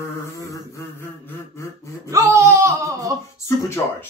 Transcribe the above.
Oh! Supercharged.